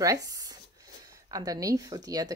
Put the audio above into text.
Dress underneath for the other.